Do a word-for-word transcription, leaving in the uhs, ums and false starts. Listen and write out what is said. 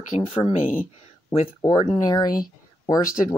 Working for me with ordinary worsted.